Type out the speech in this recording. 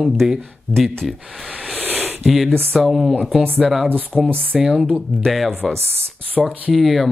De Diti. E eles são considerados como sendo devas. Só que